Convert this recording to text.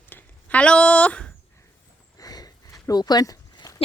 ฮัลโหล ลูกเพิ่น.